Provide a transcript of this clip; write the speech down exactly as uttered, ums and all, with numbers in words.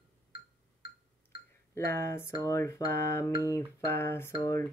La, sol, fa, mi, fa, sol.